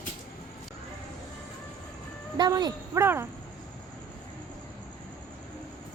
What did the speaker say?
ഡാ മോനെ, ഇവിടെ വാടാ.